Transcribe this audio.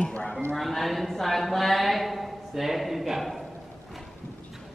Wrap them around that inside leg. Sit and go.